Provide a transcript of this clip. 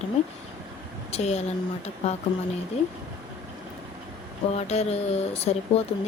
చేయాలన్నమాట పాకం అనేది. వాటర్ సరిపోతుంది.